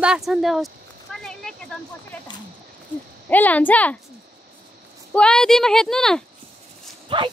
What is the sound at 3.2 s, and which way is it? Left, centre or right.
Speech, centre.